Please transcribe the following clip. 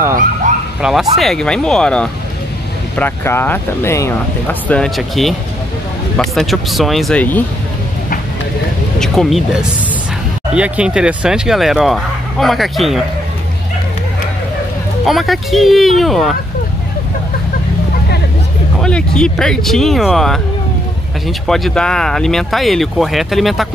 Ó, pra lá segue, vai embora, ó. E pra cá também, ó. Tem bastante aqui. Bastante opções aí de comidas. E aqui é interessante, galera, ó. Ó o macaquinho. Ó o macaquinho. Olha aqui, pertinho, ó. A gente pode alimentar ele. O correto é alimentar com